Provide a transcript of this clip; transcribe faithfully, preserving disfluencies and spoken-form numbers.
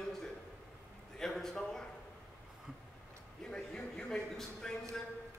That the evidence don't like. You may, you, you may do some things that